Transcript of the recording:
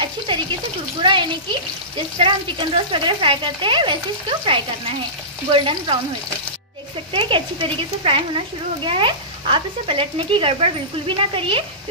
अच्छी तरीके से कुरकुरा, यानी कि जिस तरह हम चिकन रोस्ट वगैरह फ्राई करते हैं वैसे इसको फ्राई करना है, गोल्डन ब्राउन होते। देख सकते हैं कि अच्छी तरीके से फ्राई होना शुरू हो गया है। आप इसे पलटने की गड़बड़ बिल्कुल भी ना करिए।